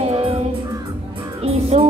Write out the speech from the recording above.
Y tú.